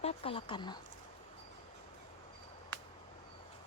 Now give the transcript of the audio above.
ป๊บๆ ก็แล้วกันเนาะ